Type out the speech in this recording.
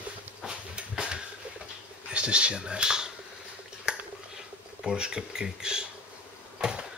Estas cenas. Pôr os cupcakes.